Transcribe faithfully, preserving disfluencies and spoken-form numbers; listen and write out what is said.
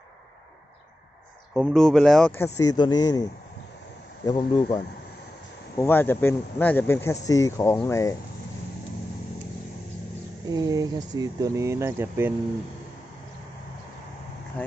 ผมดูไปแล้วแคสซีตัวนี้นี่ เดี๋ยวผมดูก่อน ผมว่าจะเป็นน่าจะเป็นแคสซีของไอ เอแคสซีตัวนี้น่าจะเป็น